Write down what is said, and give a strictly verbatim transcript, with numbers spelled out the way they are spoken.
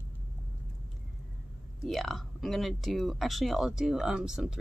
Yeah, I'm gonna do, actually I'll do um some three.